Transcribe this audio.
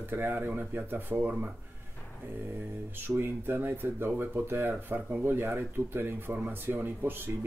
Creare una piattaforma su internet dove poter far convogliare tutte le informazioni possibili.